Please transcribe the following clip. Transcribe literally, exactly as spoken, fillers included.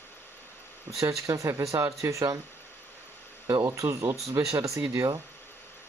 Dışarı çıktım, F P S artıyor şu an. Ve otuz otuz beş arası gidiyor.